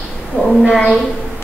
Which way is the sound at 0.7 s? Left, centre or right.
Centre.